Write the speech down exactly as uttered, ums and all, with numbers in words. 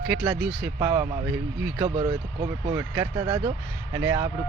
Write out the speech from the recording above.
કેટલા દિવસે પાવામાં આવે એવી ખબર હોય તો કોમેન્ટ કોમેન્ટ કરતા જાજો. અને આપણું.